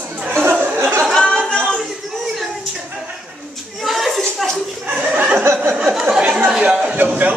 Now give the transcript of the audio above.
Ah non. Mais il a